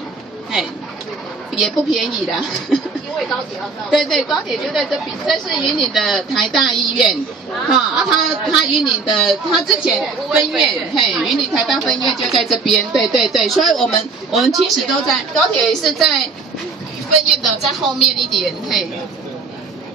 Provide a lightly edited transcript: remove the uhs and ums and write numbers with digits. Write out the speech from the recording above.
嘿，也不便宜啦。因为高铁要到。对对，高铁就在这边，这是云林的台大医院，哈啊，他云林的，他之前分院，嘿，云林台大分院就在这边，对对对，所以我们其实都在高铁也是在分院的在后面一点，嘿。